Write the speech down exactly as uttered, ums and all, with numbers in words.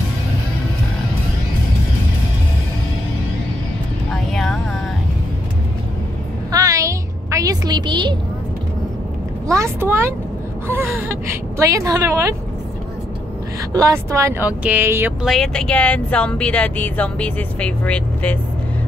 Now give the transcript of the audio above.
Ayan. Hi! Are you sleepy? Last one? Play another one? Last one. Okay, you play it again. Zombie Daddy. Zombie is his favorite. This.